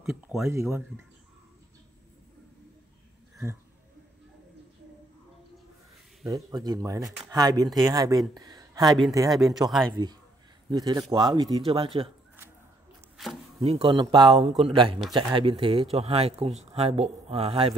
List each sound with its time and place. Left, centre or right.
0.0 s speech: centre
6.2 s speech: centre
8.4 s a sound: centre
9.1 s speech: centre
13.6 s speech: right